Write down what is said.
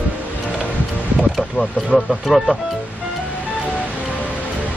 들어왔다, 들어왔다, 들어왔다, 들어왔다.